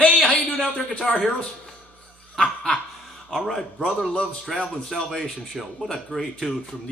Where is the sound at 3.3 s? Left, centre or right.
Centre.